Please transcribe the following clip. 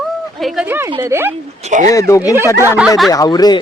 हे कधी आणलं रे? हे दोघींसाठी आणलंय ते हावरे.